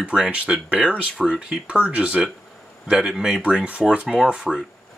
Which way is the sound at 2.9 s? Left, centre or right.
Centre.